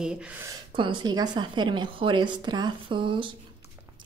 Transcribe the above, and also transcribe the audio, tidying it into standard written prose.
Consigas hacer mejores trazos.